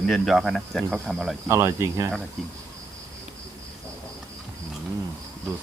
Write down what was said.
เรียนยอเขานะแต่เขาทำอร่อยจริง อร่อยจริงใช่ไหม อร่อยจริง ดู